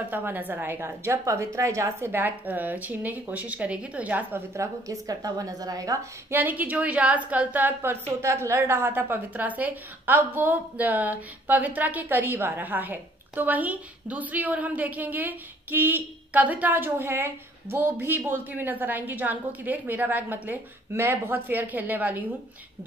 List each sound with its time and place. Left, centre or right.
0.1 s a woman's voice: right
2.0 s a woman's voice: right
4.6 s speech: right
6.3 s a woman's voice: right
8.1 s a woman's voice: right